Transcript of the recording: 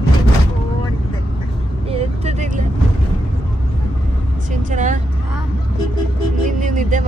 ಎತ್ತದಿಲ್ಲ ಸಿಂಚನ, ನೀನು ನಿದ್ದೆ.